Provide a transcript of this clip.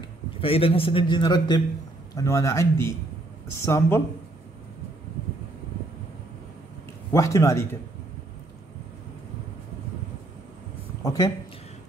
فإذا هسه نبدي نرتب انه أنا عندي ال sample واحتماليته، okay.